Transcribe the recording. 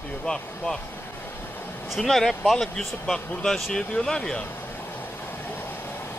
Diyor bak bak. Şunlar hep balık Yusuf, bak buradan şey diyorlar ya.